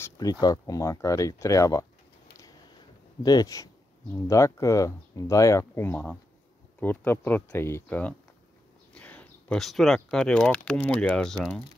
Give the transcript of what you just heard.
Explic acum care-i treaba. Deci, dacă dai acum turtă proteică, păstura care o acumulează.